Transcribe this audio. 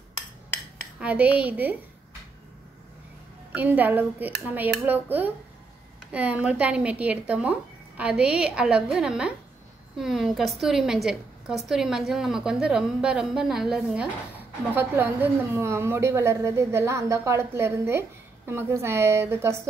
அதே இது இந்த அளவுக்கு நம்ம எவ்வளோக்கு முல்தானி மெட்டி எடுத்தோமோ அதே அளவு நம்ம கஸ்தூரி மஞ்சள். கஸ்தூரி மஞ்சள் நமக்கு வந்து ரொம்ப ரொம்ப நல்லதுங்க. முகத்தில் வந்து இந்த முடி வளர்றது இதெல்லாம் அந்த காலத்துலேருந்தே நமக்கு இது.